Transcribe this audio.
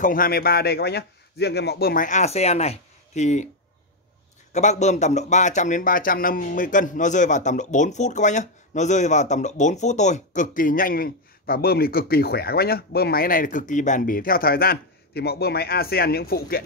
023 đây các bác nhé. Riêng cái mẫu bơm máy ACN này thì các bác bơm tầm độ 300 đến 350 cân, nó rơi vào tầm độ 4 phút các bác nhé. Nó rơi vào tầm độ 4 phút thôi, cực kỳ nhanh và bơm thì cực kỳ khỏe các bác nhé. Bơm máy này thì cực kỳ bền bỉ theo thời gian. Thì mẫu bơm máy ACN những phụ kiện.